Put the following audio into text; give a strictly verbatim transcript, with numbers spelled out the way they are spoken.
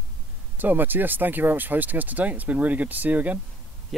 So Matthias, thank you very much for hosting us today. It's been really good to see you again.